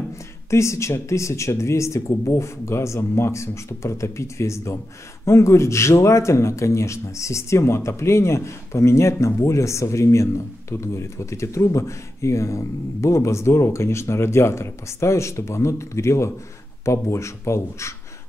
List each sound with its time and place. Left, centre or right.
0.5 s a man's voice: left